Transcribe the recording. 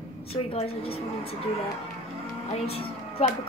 Sorry guys, I just wanted to do that. I need to grab a